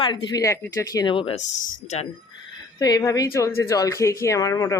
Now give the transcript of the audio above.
বাড়িতে ফিরে 1 লিটার খেয়ে নেবো, ব্যাস ডান। তো এইভাবেই চলছে, জল খেয়ে খেয়ে আমার মোটামুটি।